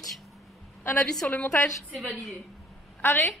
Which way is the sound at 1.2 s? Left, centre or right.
Left.